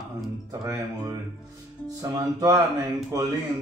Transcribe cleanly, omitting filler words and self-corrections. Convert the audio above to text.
În tremuri, să mă întoarne în colind.